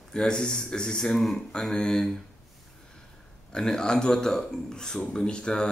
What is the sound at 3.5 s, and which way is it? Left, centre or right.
A man's voice, centre.